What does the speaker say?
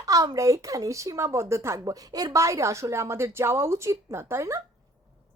আমরা এখানে সীমাবদ্ধ থাকবো, এর বাইরে আসলে আমাদের যাওয়া উচিত না, তাই না?